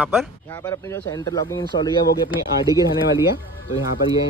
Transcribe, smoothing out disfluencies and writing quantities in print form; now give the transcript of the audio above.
यहाँ पर अपनी जो centre locking install हुई है वो भी अपनी RD की रहने वाली है। तो यहाँ पर ये।